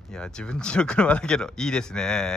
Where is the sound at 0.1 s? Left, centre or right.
Centre.